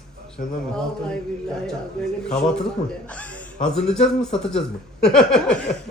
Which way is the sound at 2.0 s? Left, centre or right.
Centre.